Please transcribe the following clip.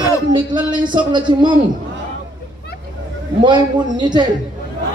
République, lan lañ soxla ci moom? Mooy mu nite.